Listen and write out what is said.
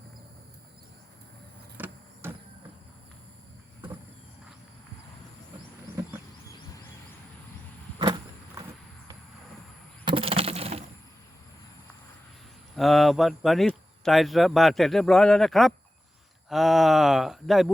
วันนี้ใส่บาตรเสร็จเรียบร้อยแล้วนะครับ ได้บุญ